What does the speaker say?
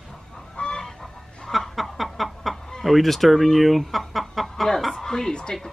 Are we disturbing you? Yes, please take the